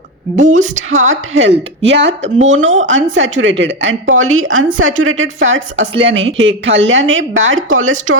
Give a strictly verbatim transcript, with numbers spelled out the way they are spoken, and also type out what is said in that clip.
Boost heart health. यात mono unsaturated and poly unsaturated fats असल्याने हे खाल्ल्याने bad cholesterol.